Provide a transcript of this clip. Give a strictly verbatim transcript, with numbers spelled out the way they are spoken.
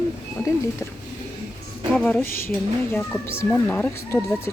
один літр. Кава розчинна, Якобс Монарх сто двадцять.